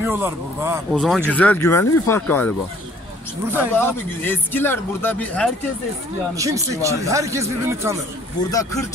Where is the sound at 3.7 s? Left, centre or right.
Centre.